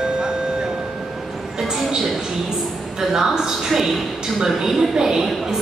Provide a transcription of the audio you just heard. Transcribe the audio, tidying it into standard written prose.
Attention please, the last train to Marina Bay is